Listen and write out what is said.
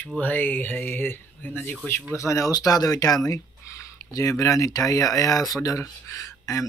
خوشبو هي هي هن جي خوشبو. اسان جا استاد ويٺا آهن جنهن برياني ٺاهي آهي، اياز سوڍر. ۽